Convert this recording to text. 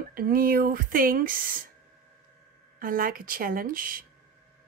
New things. I like a challenge.